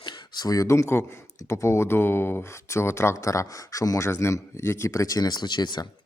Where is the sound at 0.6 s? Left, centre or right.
Left.